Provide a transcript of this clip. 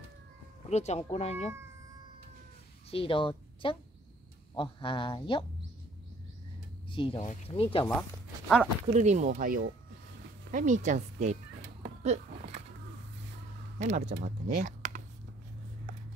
クロちゃん怒らんよ。シロちゃん、おはよう。シロちゃん、みーちゃんは？あら、くるりんもおはよう。はい、みーちゃんステップ。はい、まるちゃん待ってね。